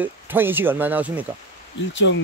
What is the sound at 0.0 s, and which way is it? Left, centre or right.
Speech, centre.